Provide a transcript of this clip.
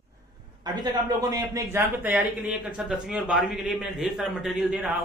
अभी तक आप लोगों ने अपने एग्जाम की तैयारी के लिए कक्षा 10वीं और 12वीं के लिए मैं ढेर सारा मटेरियल दे रहा हूं।